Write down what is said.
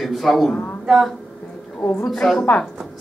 La 1. Da. O vrut 3 cu 4.